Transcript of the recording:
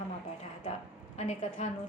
બેઠા હતા અને કથાનું.